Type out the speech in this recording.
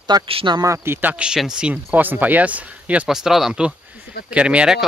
Takšna mati, takšen sin. Ko sem pa jaz? Jaz pa stradam tu. Ker mi je rekla,